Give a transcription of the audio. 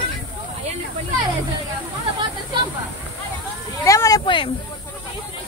Démosle pues.